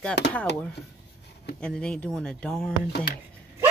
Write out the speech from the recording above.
Got power and it ain't doing a darn thing.